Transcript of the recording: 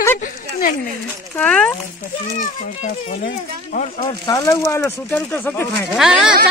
हाँ। और ताला हुआ वाला स्वेटर उटर सब दिखाएगा। हाँ।